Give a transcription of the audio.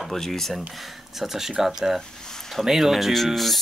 Juice, and Satoshi got the tomato juice.